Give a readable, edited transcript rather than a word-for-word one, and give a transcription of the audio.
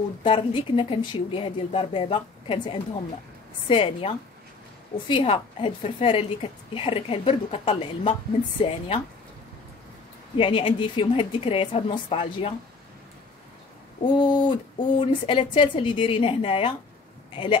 والدار اللي كنا كنمشيو ليها ديال دار بابا كانت عندهم سانيه وفيها هاد الفرفاره اللي كيحركها البرد وكتطلع الماء من السانيه. يعني عندي فيهم هاد الذكريات، هاد النوستالجيا. والمسألة الثالثة اللي دايرينها هنايا على.